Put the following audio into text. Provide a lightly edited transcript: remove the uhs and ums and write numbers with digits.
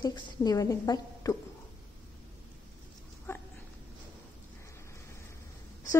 6 divided by 2. So